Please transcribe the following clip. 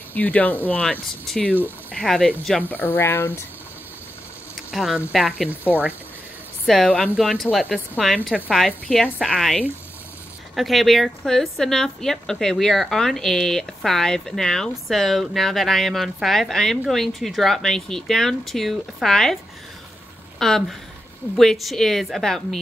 You don't want to have it jump around back and forth. So I'm going to let this climb to 5 PSI. Okay, we are close enough. Yep, okay, we are on a 5 now. So now that I am on 5, I am going to drop my heat down to 5, which is about